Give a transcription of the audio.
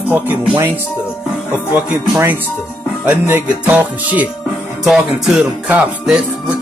Fucking wankster, a fucking prankster, a nigga talking shit, talking to them cops. That's what.